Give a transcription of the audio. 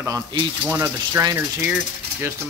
On each one of the strainers here, just to